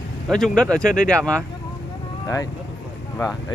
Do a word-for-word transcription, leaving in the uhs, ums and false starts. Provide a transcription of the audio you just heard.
Nói chung đất ở trên đây đẹp mà. Đấy. Và đấy.